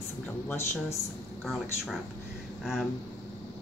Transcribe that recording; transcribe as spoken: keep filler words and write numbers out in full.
Some delicious garlic shrimp. Um,